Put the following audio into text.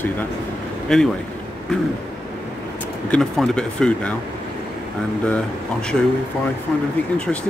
See that? Anyway, I'm going to find a bit of food now, and I'll show you if I find anything interesting.